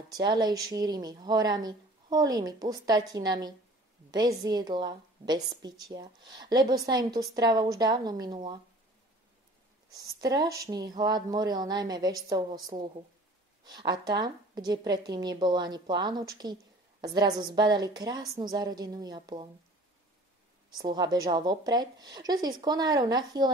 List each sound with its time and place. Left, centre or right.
0.1 s a woman's voice: centre
9.9 s a woman's voice: centre
20.7 s a woman's voice: centre